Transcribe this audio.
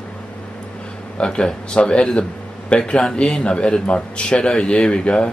Okay, so I've added the background in, I've added my shadow, here we go.